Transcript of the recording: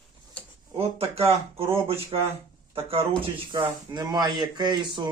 От така коробочка, така ручечка, немає кейсу.